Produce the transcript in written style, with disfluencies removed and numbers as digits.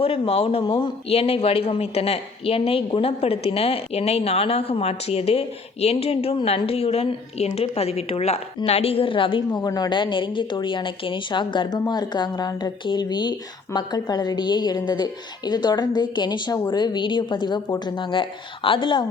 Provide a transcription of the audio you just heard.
ஒரு மௌனமும் என்னை வடிவமைத்தன, என்னை குணப்படுத்தின, என்னை நானாக மாற்றியது. என்றென்றும் நன்றியுடன் என்று பதிவிட்டுள்ளார். நடிகர் ரவி மோகனோட நெருங்கிய தோழியான கெனிஷா கர்ப்பமாக இருக்காங்களான்ற கேள்வி மக்கள் பலரிடையே எழுந்தது. இது தொடர்ந்து கெனிஷா ஒரு வீடியோ பதிவை போட்டிருந்தாங்க. அதில் அவங்க